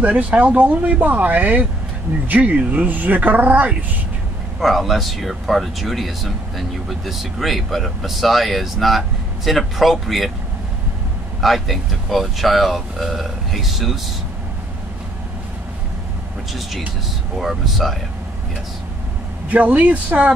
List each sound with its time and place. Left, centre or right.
0.0 s speech: right
4.6 s speech: centre
11.4 s speech: centre
17.4 s speech: centre
19.5 s speech: right